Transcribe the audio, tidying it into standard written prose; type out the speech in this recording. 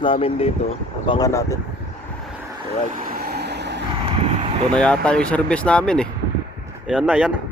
Namin dito. Abangan natin. Alright. Ito na yata yung service namin eh. Ayan na, ayan.